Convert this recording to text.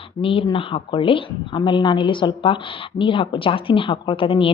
ನೀರನ್ನ ಹಾಕ್ಕೊಳ್ಳಿ. ಆಮೇಲೆ ನಾನಿಲ್ಲಿ ಸ್ವಲ್ಪ ನೀರು ಜಾಸ್ತಿನೇ ಹಾಕ್ಕೊಳ್ತಾ ಇದ್ದೀನಿ.